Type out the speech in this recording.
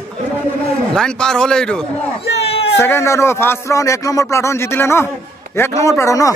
Line পাৰ হ'লে এইটো। Second round হ'ব, ফাৰ্ষ্ট ৰাউণ্ড 1 নম্বৰ প্লাটুন জিতিলে ন? 1 নম্বৰ প্লাটুন ন?